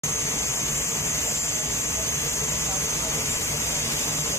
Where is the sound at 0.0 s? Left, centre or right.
Left.